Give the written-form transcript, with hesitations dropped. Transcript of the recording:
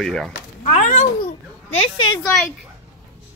Yeah. I don't know who this is like.